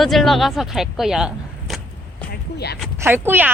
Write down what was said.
가로질러 가서 갈 거야. 갈 거야. 갈 거야.